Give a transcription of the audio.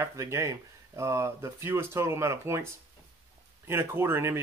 After the game, the fewest total amount of points in a quarter in NBA.